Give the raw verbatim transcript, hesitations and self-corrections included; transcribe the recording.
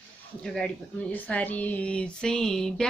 यो गाडी यो साडी चाहिँ।